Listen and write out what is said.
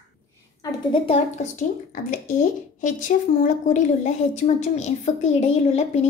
அடுத்தது third question. அதில் ஏ, HF மூலக்கூறில் உள்ள H மற்றும் Fக்கு இடையில் உள்ள பிணை.